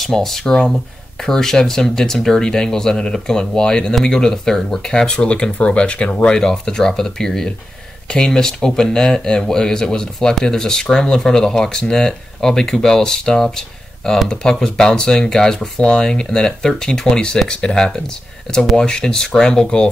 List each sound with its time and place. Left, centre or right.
0.0 s speech: centre; by 6.2 s left
6.2 s speech: centre